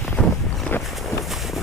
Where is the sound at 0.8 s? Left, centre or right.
Centre.